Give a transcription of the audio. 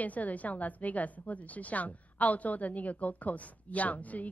建设的像 Las Vegas 或者是像澳洲的那个 Gold Coast 一样，是一。